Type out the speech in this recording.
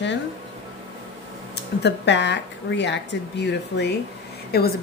The back reacted beautifully. It was a